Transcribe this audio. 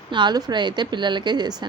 ఆలు ఫ్రై అయితే పిల్లలకే చేశాను.